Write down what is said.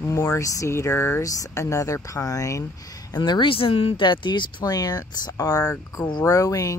More cedars, another pine. And the reason that these plants are growing